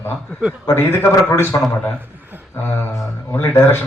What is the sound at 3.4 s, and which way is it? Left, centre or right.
Speech, left.